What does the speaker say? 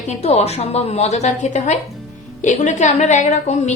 কিন্তু অসম্ভব মজাদার খেতে হয়। এগুলোকে আপনারা একরকম।